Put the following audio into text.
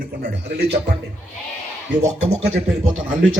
అనుకున్నాడు. హల్లెలూయా చెప్పండి. ఈ ఒక్క ముక్క చెప్పి వెళ్ళిపోతాను. హల్లెలూయా.